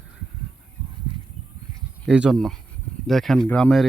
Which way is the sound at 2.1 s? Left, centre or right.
Centre.